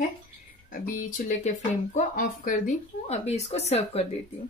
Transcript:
अभी चूल्हे के फ्लेम को ऑफ कर दी हूँ। अभी इसको सर्व कर देती हूँ।